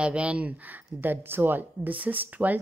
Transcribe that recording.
11. That's all. This is 12.